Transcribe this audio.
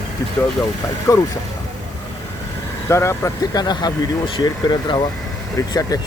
तिथं व्यवसाय करू शकता. तर प्रत्येकानं हा व्हिडिओ शेअर करत राहावा. Rickshaw taxi.